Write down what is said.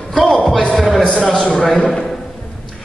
¿Cómo pues permanecerá su reino?